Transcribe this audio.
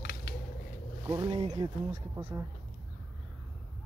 Corre, que tenemos que pasar.